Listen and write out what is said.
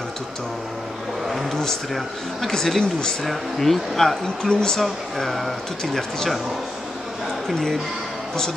È tutto industria, anche se l'industria ha incluso tutti gli artigiani. Quindi posso